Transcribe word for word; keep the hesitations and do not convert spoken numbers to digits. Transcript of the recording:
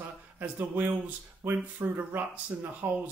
As the wheels went through the ruts and the holes.